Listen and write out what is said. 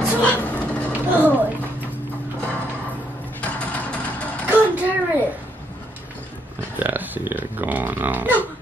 Oh. Gun turret. I see it going on. No.